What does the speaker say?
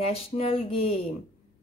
National game.